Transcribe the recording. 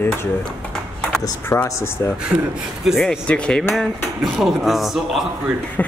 Did you? This process though. You're gonna do caveman? No, this is so awkward.